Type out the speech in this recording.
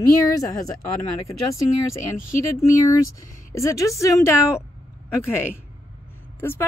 Mirrors, it has automatic adjusting mirrors and heated mirrors. Is it just zoomed out? Okay. This better.